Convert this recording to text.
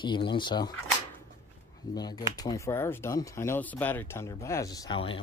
Evening, so it's been a good 24 hours done. I know it's the battery tender, but that's just how I am.